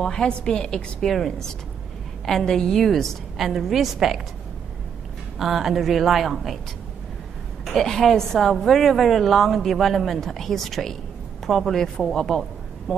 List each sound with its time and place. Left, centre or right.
0.0 s a woman's voice: centre
2.2 s a woman's voice: centre
5.4 s a woman's voice: centre
7.8 s a woman's voice: centre